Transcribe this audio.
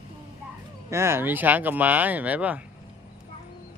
มีช้างกับม้าเห็นไหมป่ะ